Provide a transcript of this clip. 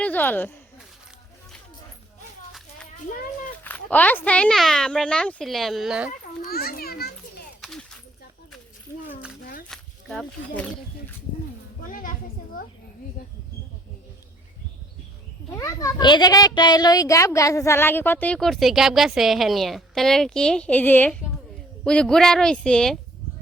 জল অস্থায়ী না, আমরা নামছিলাম না। এই জায়গায় একটা এলো গাব গাছ আছে, লাগে কতই করছে গাব গাছে হ্যাঁ নিয়ে। তাহলে কি এই যে ওই যে গুড়া রয়েছে।